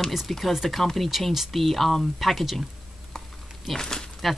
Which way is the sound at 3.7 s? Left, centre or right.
Centre.